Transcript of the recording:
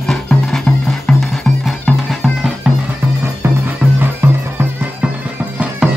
(no speech)